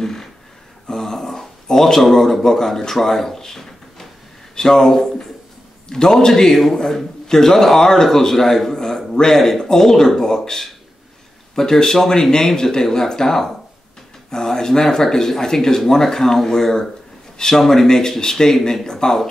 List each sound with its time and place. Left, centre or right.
0.0 s a sound: centre
0.8 s speech: centre
4.6 s a man's voice: left
8.7 s a sound: centre
9.3 s speech: centre
9.6 s a man's voice: centre